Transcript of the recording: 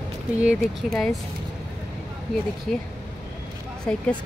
तो ये देखिए गाइस, ये देखिए साइकस।